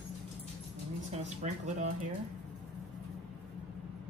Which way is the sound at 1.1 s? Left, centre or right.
Right.